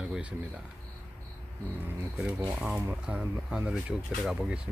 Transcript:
알고 있습니다. 그리고 안으로 쭉 들어가 보겠습니다.